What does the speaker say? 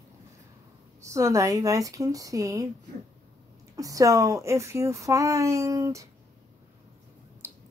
So that you guys can see. So if you find